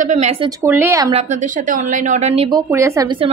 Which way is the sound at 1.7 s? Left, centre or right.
Right.